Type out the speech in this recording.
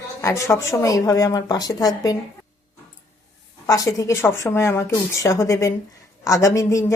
আর সবসময় এইভাবে আমার পাশে থাকবেন, পাশে থেকে সবসময় আমাকে উৎসাহ দেবেন। আগামী দিন।